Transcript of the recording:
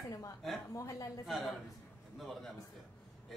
Cinema, മോഹൻലാലിന്റെ cinema എന്ന് പറഞ്ഞ അവസ്ഥയാണ്.